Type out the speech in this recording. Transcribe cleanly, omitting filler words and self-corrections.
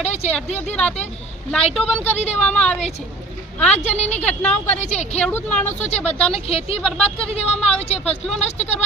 છે. અડધી અડધી રાતે લાઇટો બંધ કરી દેવામાં આવે છે, આગજનીની ઘટનાઓ કરે છે. ખેડૂત માણસો છે, બધાને ખેતી બરબાદ કરી દેવામાં આવે છે, ફસલો નષ્ટ કરવા.